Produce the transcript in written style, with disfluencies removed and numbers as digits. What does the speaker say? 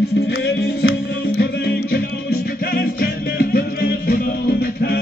ای چونم کره کلاش به دست، کله پر خدا نترس.